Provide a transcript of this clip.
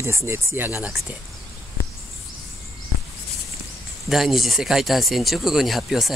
ですね、艶がなくて。第二次世界大戦直後に発表さ